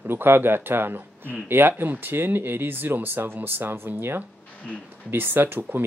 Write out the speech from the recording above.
65. Eya MTN eri 0774 3.